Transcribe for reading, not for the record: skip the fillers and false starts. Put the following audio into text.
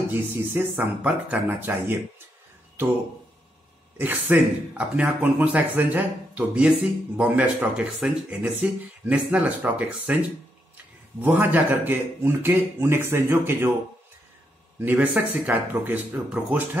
से संपर्क करना चाहिए। तो एक्सचेंज अपने यहाँ कौन कौन सा एक्सचेंज है, तो BSE, Bombay stock exchange, NSE, national stock exchange, वहां जाकर के उनके उन एक्सचेंजों के जो निवेशक शिकायत प्रकोष्ठ है।